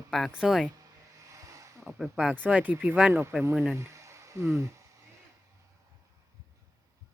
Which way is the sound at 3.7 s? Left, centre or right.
Right.